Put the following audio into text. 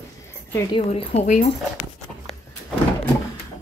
Ready हो गई हूँ।